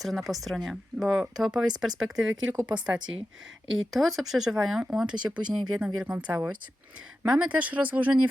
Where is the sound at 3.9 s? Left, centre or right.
Centre.